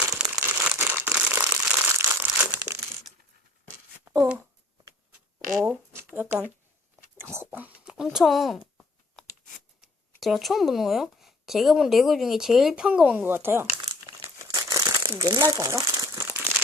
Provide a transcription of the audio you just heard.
약간 엄청 제가 처음 보는 거예요. 제가 본 레고 중에 제일 평범한 것 같아요. 옛날 건가?